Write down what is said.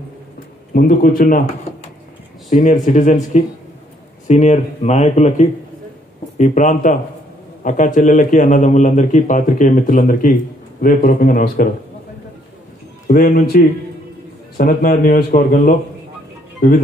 ముందు కూర్చున్న senior సిటిజన్స్కి, senior నాయకులకి, ఈ ప్రాంత అక్కా చెల్లెళ్ళకి, అన్నదమ్ములందరికీ, పాత్రికేయ మిత్రులందరికీ హృదయపూర్వకంగా నమస్కారం. ఉదయం నుంచి సనత్ నగర్ నియోజకవర్గంలో వివిధ